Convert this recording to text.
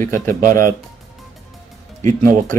Вика, те бараат итно во